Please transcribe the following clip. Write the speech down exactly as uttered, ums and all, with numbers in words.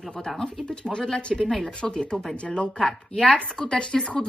Węglowodanów i być może dla Ciebie najlepszą dietą będzie low carb. Jak skutecznie schudnąć?